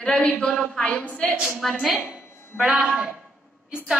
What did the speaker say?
रवि दोनों भाइयों से उम्र में बड़ा है। इसका।